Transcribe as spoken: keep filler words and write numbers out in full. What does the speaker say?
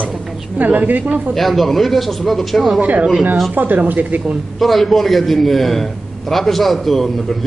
Ναι, αλλά διεκδικούν αφότεροι. Εάν το αγνοείτε, σας το λέω, το ξέρετε. Oh, ξέρω, την αφότεροι όμως διεκδικούν. Τώρα λοιπόν για την ε, Τράπεζα των Επενδύσεων.